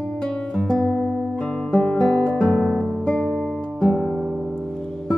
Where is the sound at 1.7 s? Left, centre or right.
Centre.